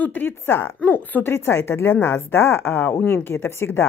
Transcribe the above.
С утреца, ну, с утреца это для нас, да, а у Нинки это всегда.